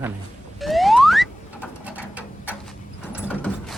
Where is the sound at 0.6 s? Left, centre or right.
Centre.